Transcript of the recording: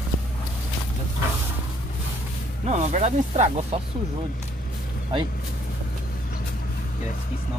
Não, na verdade não estragou, só sujou. Aí. Isso aqui, senão.